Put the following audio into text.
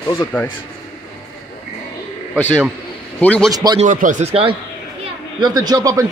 Those look nice. I see them. Which button you want to press? This guy? Yeah. You have to jump up and